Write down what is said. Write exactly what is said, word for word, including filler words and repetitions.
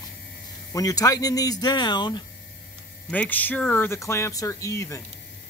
When you're tightening these down, make sure the clamps are even.